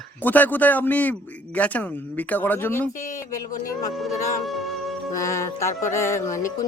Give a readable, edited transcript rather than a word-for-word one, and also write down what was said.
কোথায় কোথায় আপনি গেছেন ভিক্ষা করার জন্য? গেছি বেলবনি, মাকুড়গ্রাম, তারপরে নিকুঞ্জ।